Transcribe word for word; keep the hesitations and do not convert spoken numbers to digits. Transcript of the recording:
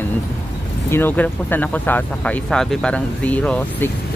Ginugol ko saan ako sasakay. Sabi parang zero six.